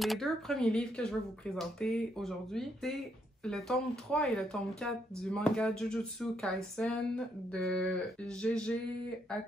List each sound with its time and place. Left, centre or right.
0.0 s speech: centre